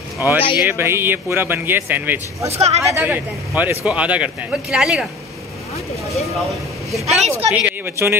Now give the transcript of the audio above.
और ये भाई ये पूरा बन गया सैंडविच, उसको आधा करते हैं और इसको आधा करते हैं। वो खिला लेगा। ठीक है, ये बच्चों ने।